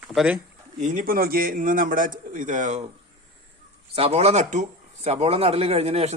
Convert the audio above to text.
അപ്പൊ അതെ, ഇനിയിപ്പോ നോക്കിയേ, ഇന്ന് നമ്മുടെ ഇത് സബോള നട്ടു. സബോള നടൽ കഴിഞ്ഞതിന് ശേഷം.